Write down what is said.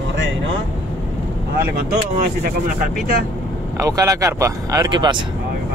Ready, ¿no? Vamos a darle con todo, vamos a ver si sacamos unas carpitas. A buscar la carpa, a ver qué pasa.